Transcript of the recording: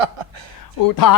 อุทาน